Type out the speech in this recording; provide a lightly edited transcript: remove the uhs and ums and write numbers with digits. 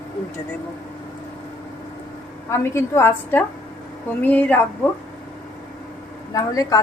উল্টে দেব। আমি কিন্তু আঁচটা কমিয়েই রাখবো, না হলে।